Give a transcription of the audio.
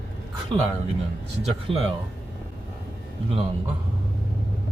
큰일 나, 여기는. 진짜 큰일 나요. 일로 나간가?